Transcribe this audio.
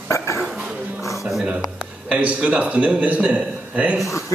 Let me know. Hey, it's good afternoon, isn't it? Hey?